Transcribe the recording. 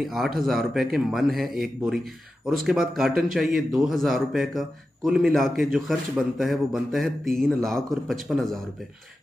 8,000 रुपये के मन है एक बोरी। और उसके बाद काटन चाहिए 2,000 रुपये का। कुल मिला के जो खर्च बनता है वो बनता है 3,55,000 रुपये।